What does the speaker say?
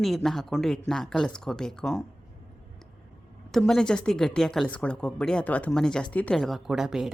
ನೀರನ್ನ ಹಾಕ್ಕೊಂಡು ಹಿಟ್ಟನ್ನ ಕಲಿಸ್ಕೋಬೇಕು. ತುಂಬಾ ಜಾಸ್ತಿ ಗಟ್ಟಿಯಾಗಿ ಕಲಿಸ್ಕೊಳಕ್ಕೆ ಹೋಗ್ಬಿಡಿ, ಅಥವಾ ತುಂಬಾ ಜಾಸ್ತಿ ತೆಳುವಾಗಿ ಕೂಡ ಬೇಡ.